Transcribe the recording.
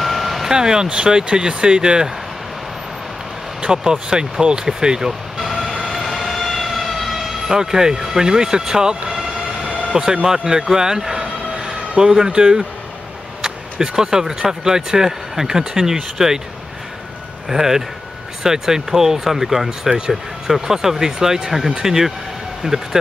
Carry on straight till you see the top of St. Paul's Cathedral. Okay, when you reach the top of St. Martin le Grand, what we're going to do is cross over the traffic lights here and continue straight ahead beside St. Paul's Underground Station. So cross over these lights and continue in the